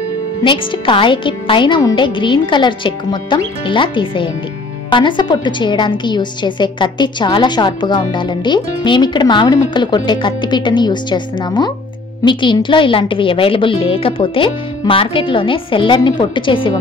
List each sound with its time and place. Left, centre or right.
0.4 s a woman's voice: centre